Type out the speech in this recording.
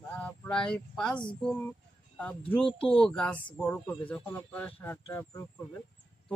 প্রায় 5 গুণ দ্রুত গাছ বড় করবে যখন আপনারা সারটা প্রয়োগ করবেন। তো।